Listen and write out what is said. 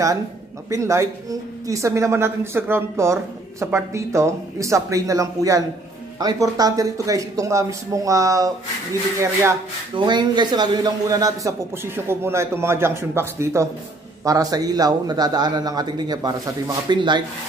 Yan, ng pin light. Kisame naman natin dito sa ground floor, sa part dito, isa plain na lang po yan. Ang importante rito guys, itong mismong living area. So ngayon guys, ang gagawin lang muna natin, sa position ko muna itong mga junction box dito para sa ilaw na dadaanan ng ating linya para sa ating mga pin light.